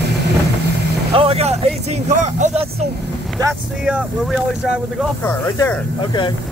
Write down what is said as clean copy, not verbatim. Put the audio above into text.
Oh, I got 18 car. Oh, that's the where we always drive with the golf cart right there. Okay.